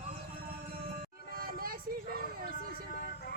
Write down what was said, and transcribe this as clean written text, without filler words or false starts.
ఈయన లేచిండు, చూసిండు.